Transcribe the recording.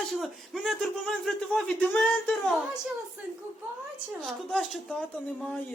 Бачила, мене Турбомен врятував від дементора. Бачила, синку, бачила. Шкода, що тата немає.